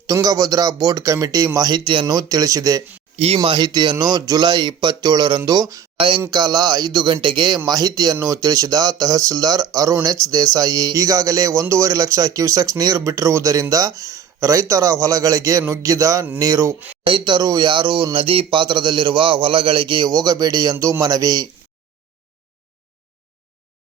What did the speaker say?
Tungabhadra board committee ಮಾಹಿತಿಯನ್ನು ತಿಳಿಸಿದೆ. ಈ ಮಾಹಿತಿಯನ್ನು ಜುಲೈ 27ರಂದು ಸಾಯಂಕಾಲ 5 ಗಂಟೆಗೆ ಮಾಹಿತಿಯನ್ನು ತಿಳಿಸಿದ ತಹಸೀಲ್ದಾರ್ ಅರುಣ್ ಎಚ್ ದೇಸಾಯಿ. ಈಗಾಗಲೇ 1.5 ಲಕ್ಷ ಕ್ಯೂಸೆಕ್ಸ್ ನೀರು ಬಿಟ್ಟಿರುವುದರಿಂದ ರೈತರ ಹೊಲಗಳಿಗೆ ನುಗ್ಗಿದ ನೀರು. ರೈತರು ಯಾರೂ ನದಿ ಪಾತ್ರದಲ್ಲಿರುವ ಹೊಲಗಳಿಗೆ ಹೋಗಬೇಡಿ ಎಂದು ಮನವಿ.